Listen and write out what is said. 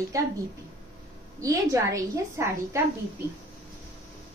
का बीपी, ये जा रही है साड़ी का बीपी।